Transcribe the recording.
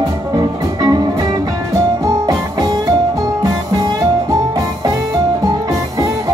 (no speech)